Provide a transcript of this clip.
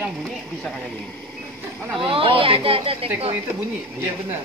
Yang bunyi bisa kayak gini. Kan ada yang Oh, iya, ada teko. Teko itu bunyi. Iya benar.